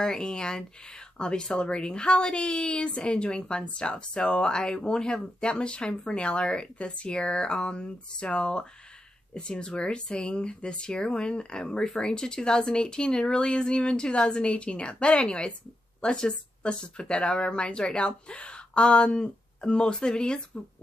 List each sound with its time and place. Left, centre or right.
0.0 s speech: centre